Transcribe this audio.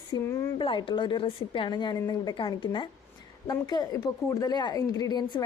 സിമ്പിളായിട്ടുള്ള ഒരു റെസിപ്പിയാണ് ഞാനിന്ന് ഇവിടെ കാണിക്കുന്നത്. നമുക്ക് ഇപ്പോൾ കൂടുതൽ ഇൻഗ്രീഡിയൻസ്.